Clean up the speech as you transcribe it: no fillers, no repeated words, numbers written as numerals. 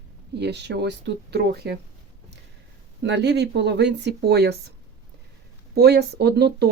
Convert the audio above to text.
Є ще ось тут трохи. На лівій половинці пояс. Пояс однотонний.